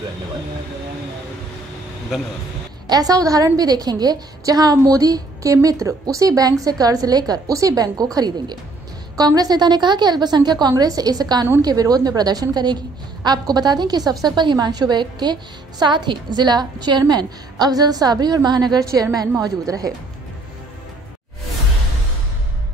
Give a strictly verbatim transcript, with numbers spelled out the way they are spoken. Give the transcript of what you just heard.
धन्यवाद। धन्यवाद। ऐसा उदाहरण भी देखेंगे जहां मोदी के मित्र उसी बैंक से कर्ज लेकर उसी बैंक को खरीदेंगे। कांग्रेस नेता ने कहा कि अल्पसंख्यक कांग्रेस इस कानून के विरोध में प्रदर्शन करेगी। आपको बता दें कि इस अवसर पर हिमांशु बेग के साथ ही जिला चेयरमैन अफजल साबरी और महानगर चेयरमैन मौजूद रहे।